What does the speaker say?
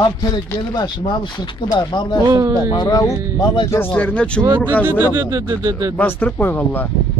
Ма бу тереклени башы, ма бу сыртны бар, ма былай сырт бар. Мара аууп, ма былай кеслерине чунгур къаздырып, басдырып къойгъанла.